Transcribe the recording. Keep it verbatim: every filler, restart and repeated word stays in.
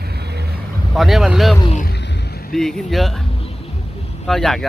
ตอนนี้มันเริ่ม ดีขึ้นเยอะ ก็อยากจะ